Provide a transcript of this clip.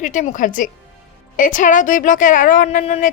মুখার্জি। এছাড়া দুই ব্লকের আরও অন্যান্য।